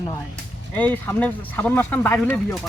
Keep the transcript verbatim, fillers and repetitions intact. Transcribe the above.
নয়, এই সামনে শ্রাবণ মাস খান বাইর হলে বিয়ে কর।